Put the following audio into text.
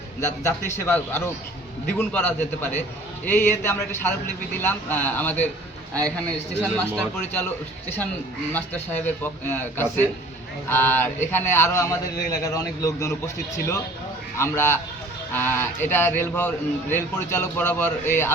যাত্রী সেবা আরও দ্বিগুণ করা যেতে পারে। এই ইয়েতে আমরা একটা স্মারকলিপি দিলাম আমাদের এখানে স্টেশন মাস্টার পরিচালক, স্টেশন মাস্টার সাহেবের কাছে। আর এখানে আরও আমাদের এলাকার অনেক লোকজন উপস্থিত ছিল। আমরা এটা রেল পরিচালক বরাবর এই।